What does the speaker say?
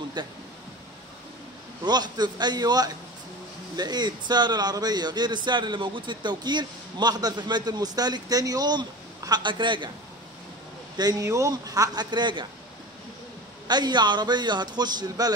منتهي. رحت في اي وقت لقيت سعر العربية غير السعر اللي موجود في التوكيل، محضر في حماية المستهلك، تاني يوم حقك راجع. تاني يوم حقك راجع. اي عربية هتخش البلد.